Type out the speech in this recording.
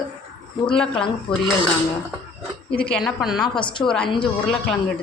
உருளைக்கிழங்கு பொரியல் தாங்க. இதுக்கு என்ன பண்ணால், ஃபஸ்ட்டு ஒரு 5 உருளைக்கிழங்கு.